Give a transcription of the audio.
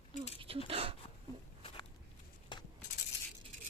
와, 미쳤다.